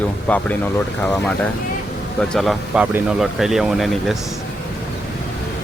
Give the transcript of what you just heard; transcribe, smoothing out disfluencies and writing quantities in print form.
પાપડીનો લોટ ખાવા માટે. તો ચલો, પાપડીનો લોટ ખાઈ લઈએ હું અને નિલેશ.